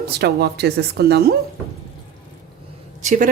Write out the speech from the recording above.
Stove off చేసేసుకుందాము. చివర.